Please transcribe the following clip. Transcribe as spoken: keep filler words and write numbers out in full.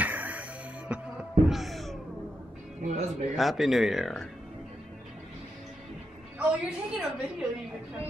Ooh, that's bigger. Happy New Year. Oh, you're taking a video. You.